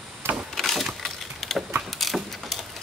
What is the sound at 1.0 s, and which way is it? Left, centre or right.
Splinter, centre.